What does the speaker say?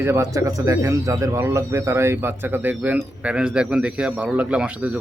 এই যে বাচ্চা কাচ্চা দেখেন, যাদের ভালো লাগবে তারা এই বাচ্চাটা দেখবেন, প্যারেন্টস দেখবেন, দেখে ভালো লাগলে আমার সাথে।